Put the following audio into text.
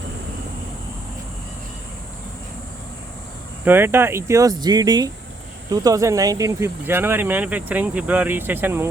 Toyota Etios GD, 2019 January manufacturing, February registration.